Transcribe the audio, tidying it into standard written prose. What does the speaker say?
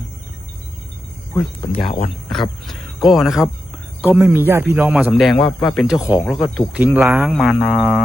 เฮ้ยปัญญาอ่อนนะครับ ก็นะครับ ก็ไม่มีญาติพี่น้องมาสำแดงว่าเป็นเจ้าของแล้วก็ถูกทิ้งร้างมานา